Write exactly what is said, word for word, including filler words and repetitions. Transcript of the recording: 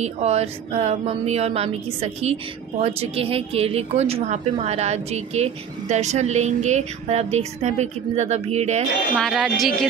और आ, मम्मी और मामी की सखी पहुंच चुके हैं केली कुंज। वहाँ पे महाराज जी के दर्शन लेंगे और आप देख सकते हैं पे कितनी ज़्यादा भीड़ है। महाराज जी के।